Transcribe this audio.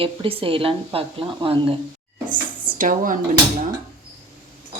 எப்படி செய்யலான்னு பார்க்கலாம் வாங்க. ஸ்டவ் ஆன் பண்ணிக்கலாம்.